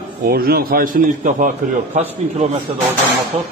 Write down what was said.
Orijinal kayışını ilk defa kırıyor. Kaç bin kilometrede hocam motor?